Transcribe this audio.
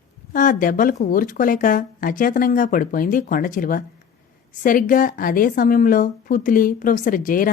ఆ దెబ్బలకు ఓర్చుకోలేక అచేతనంగా పడిపోయింది కొండచిలువ. సరిగ్గా అదే సమయంలో పుత్లి, ప్రొఫెసర్ జయరాం.